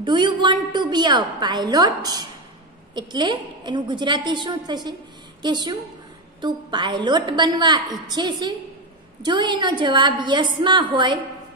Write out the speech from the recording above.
Do you want to be a pilot? એટલે એનું ગુજરાતી શું થશે કે શું તું પાયલોટ બનવા ઈચ્છે છે? જો એનો જવાબ યસમાં હોય.